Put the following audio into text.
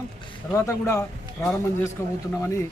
తర్వాత కూడా ప్రారంభం చేసుకోబోతున్నామని.